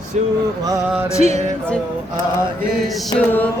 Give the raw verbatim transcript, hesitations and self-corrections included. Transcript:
Shiva. Jesus. Yeshu.